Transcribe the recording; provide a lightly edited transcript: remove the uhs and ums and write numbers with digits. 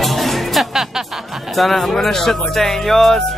Donna, I'm going to shit stain yours.